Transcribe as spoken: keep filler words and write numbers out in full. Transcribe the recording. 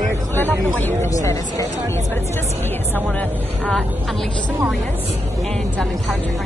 I love the way you pitch that as Creative Cares, but it's just here. So I want to uh, unleash some warriors and um, encourage everyone.